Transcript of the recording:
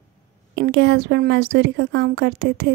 इनके हस्बैंड मजदूरी का काम करते थे।